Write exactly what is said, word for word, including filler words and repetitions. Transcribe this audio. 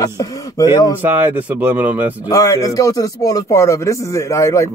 But inside the subliminal messages. All right, too. Let's go to the spoilers part of it. This is it. All right, like.